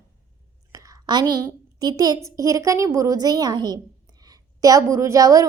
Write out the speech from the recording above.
आणि तिथेच हिरकणी बुरुजही आहे. त्या बुरुजावरून.